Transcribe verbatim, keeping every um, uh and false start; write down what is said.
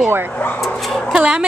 Four. Calamity.